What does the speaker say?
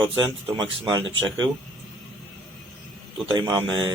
To maksymalny przechył. Tutaj mamy